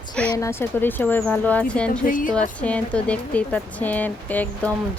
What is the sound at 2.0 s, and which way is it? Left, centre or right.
Speech, left.